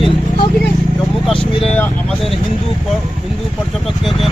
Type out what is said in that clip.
জম্মু কাশ্মীরে আমাদের হিন্দু পর্যটককে যে